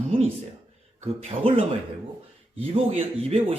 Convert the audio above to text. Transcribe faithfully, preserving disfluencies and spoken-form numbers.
관문이 있어요. 그 벽을 넘어야 되고 이백오십.